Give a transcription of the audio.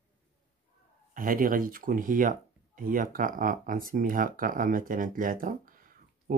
هذه غادي تكون هي Ka، غنسميها Ka مثلا 3.